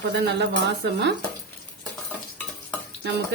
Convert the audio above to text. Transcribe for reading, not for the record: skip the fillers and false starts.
அப்பதான் நல்லா வாசமா நமக்கு.